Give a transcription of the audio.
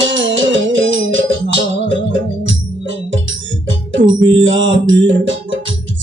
তুমি আমি।